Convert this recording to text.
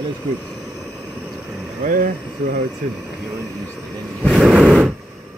Alles gut. Jawohl, so haut's hin. Hier unten ist drin.